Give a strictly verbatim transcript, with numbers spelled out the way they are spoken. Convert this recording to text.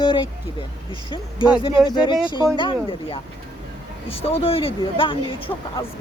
Börek gibi düşün. Gözleme de börek Gözlemeye koymuyorum. şeyindendir ya. İşte o da öyle diyor. Ben diyor çok az.